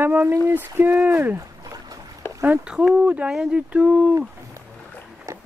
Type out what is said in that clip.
Vraiment minuscule. Un trou de rien du tout.